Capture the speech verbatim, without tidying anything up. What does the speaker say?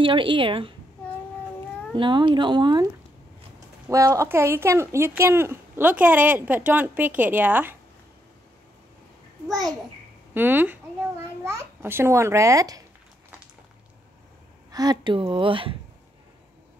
Your ear. No, no, no. No, you don't want? Well, okay, you can you can look at it, but don't pick it, ya. Red. Hmm? I don't want red. Ocean want red? Aduh.